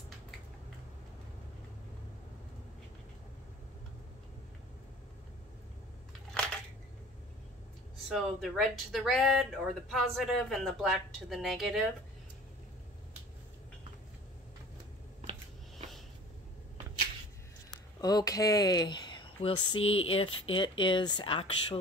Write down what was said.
So the red to the red, or the positive, and the black to the negative. Okay, we'll see if it is actually.